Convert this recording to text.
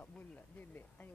Bula, dili. Ay.